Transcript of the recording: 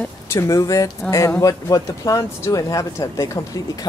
To move it. And what the plants do in habitat, they completely cover.